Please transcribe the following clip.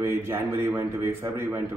January went away, February went away.